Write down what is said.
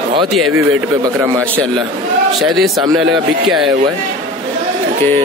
बहुत ही heavy weight पे बकरा माशाअल्लाह। शायद ये सामने वाले का बिक के आया हुआ है क्योंकि।